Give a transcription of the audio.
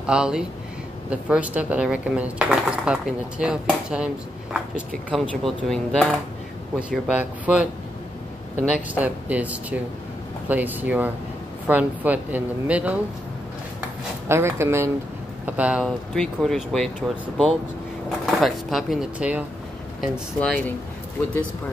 Ollie. The first step that I recommend is to practice popping the tail a few times. Just get comfortable doing that with your back foot. The next step is to place your front foot in the middle. I recommend about 3/4 way towards the bolt. Practice popping the tail and sliding with this part.